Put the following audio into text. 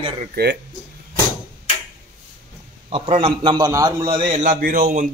இருக்குது. அப்புறம் நம்ம நார்மலாகவே எல்லா பீரோவும் வந்து.